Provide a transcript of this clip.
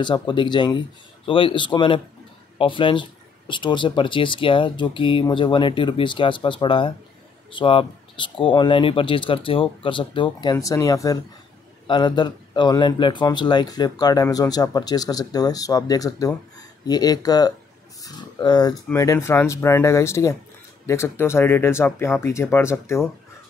आपको दिख जाएंगी। तो गाइस इसको मैंने ऑफलाइन स्टोर से परचेज़ किया है, जो कि मुझे 180 रुपीज़ के आसपास पड़ा है। सो आप इसको ऑनलाइन भी परचेज़ कर सकते हो, कैंसन या फिर another online platforms like Flipkart, Amazon से आप परचेज़ कर सकते हो गाइस। सो आप देख सकते हो ये एक made in France brand है गाइस, ठीक है। देख सकते हो सारी डिटेल्स आप यहाँ पीछे पढ़ सकते हो।